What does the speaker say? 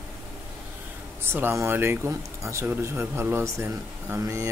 আসসালামু আলাইকুম, আশা করি সবাই ভালো আছেন। আমি